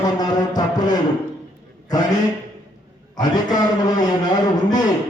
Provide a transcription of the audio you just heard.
అన్నారు, తప్పులేదు. కానీ అధికారంలో ఈనాడు ఉంది.